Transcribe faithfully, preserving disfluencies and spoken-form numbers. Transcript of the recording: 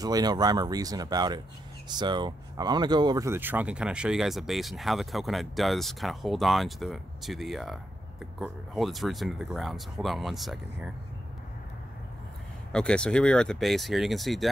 Really no rhyme or reason about it. So um, I'm gonna go over to the trunk and kind of show you guys the base and how the coconut does kind of hold on to the to the, uh, the hold its roots into the ground. So hold on one second here. Okay, so here we are at the base here. You can see down.